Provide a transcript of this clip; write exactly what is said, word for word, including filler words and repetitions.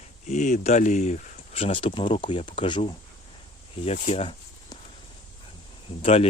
І далі вже наступного року я покажу, як я далі.